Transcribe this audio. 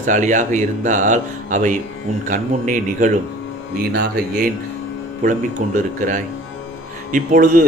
சாலியாக இருந்தால் அவை உன் கண்முன்னே நிகழும். வீணாக ஏன் புலம்பிக் கொண்டிருக்கிறாய்? இப்பொழுது.